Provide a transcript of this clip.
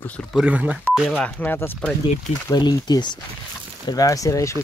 Visur purvina. Tai va, metas pradėti valytis. Svarbiausia yra, aišku,